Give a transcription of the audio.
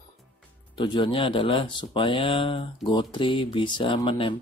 Tujuannya adalah supaya gotri bisa menempel.